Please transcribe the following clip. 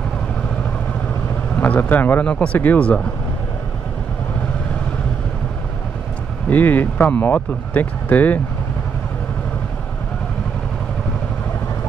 Mas até agora não consegui usar. E pra moto tem que ter.